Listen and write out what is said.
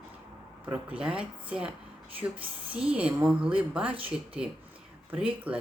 Прокляття, щоб всі могли бачити приклад.